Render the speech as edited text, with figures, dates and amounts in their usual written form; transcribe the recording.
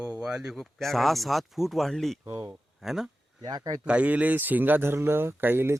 हो, वाढली खूप पॅक. 6-7 फूट वाढली. हो. है ना? पॅक आहे तू. काहीले शेंगा धरलं, काहीले.